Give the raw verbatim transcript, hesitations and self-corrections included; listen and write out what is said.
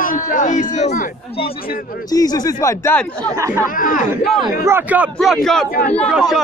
Jesus, Jesus is, Jesus is my dad. Rock up, rock up, rock up.